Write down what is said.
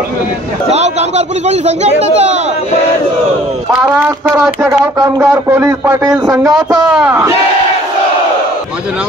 गाव कामगार पोलीस पाटील संघटनेचा. महाराष्ट्र राज्य गाव कामगार पोलीस पाटील संघाचा. माझे नाव.